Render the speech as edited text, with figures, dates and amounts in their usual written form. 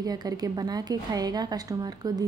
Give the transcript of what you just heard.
करके बना के खाएगा, कस्टमर को।